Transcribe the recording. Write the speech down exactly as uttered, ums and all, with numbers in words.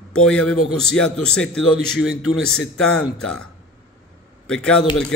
Poi avevo consigliato sette, dodici, ventuno e settanta. Peccato perché